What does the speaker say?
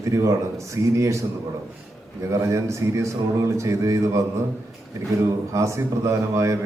തിരിവാണ് seniors എന്ന് പടം. കാരണം ഞാൻ സീരിയസ് റോളുകൾ ചെയ്ത് ചെയ്ത് വന്ന് എനിക്കൊരു ഹാസ്യപ്രധാനമായ.